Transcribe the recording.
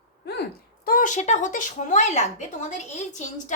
তো সেটা হতে সময় লাগবে তোমাদের এই চেঞ্জটা।